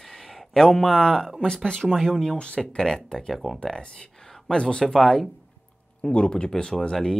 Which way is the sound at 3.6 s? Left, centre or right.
Left.